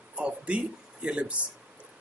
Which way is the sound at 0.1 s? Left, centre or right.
Centre.